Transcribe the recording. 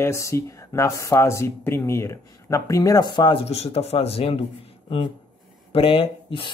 Na fase primeira? Na primeira fase, você está fazendo um pré-estudo.